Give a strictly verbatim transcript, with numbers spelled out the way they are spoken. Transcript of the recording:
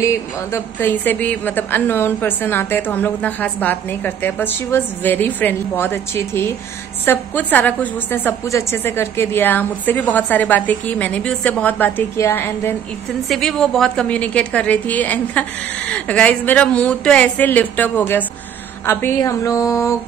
मतलब कहीं से भी मतलब अननोन पर्सन आते हैं तो हम लोग उतना खास बात नहीं करते हैं, बस she was very friendly, बहुत अच्छी थी। सब कुछ सारा कुछ उसने सब कुछ अच्छे से करके दिया, मुझसे भी बहुत सारी बातें की, मैंने भी उससे बहुत बातें किया। And then Ethan से भी वो बहुत कम्युनिकेट कर रही थी। एंड गाइज मेरा मूड तो ऐसे लिफ्ट अप हो गया। अभी हम लोग।